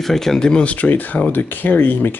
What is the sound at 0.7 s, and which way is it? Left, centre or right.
Speech, left.